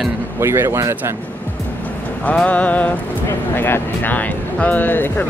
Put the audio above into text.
What do you rate it 1 out of 10? I got 9. It could have